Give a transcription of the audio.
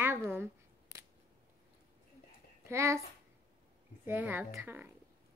Have them. Plus, they have time.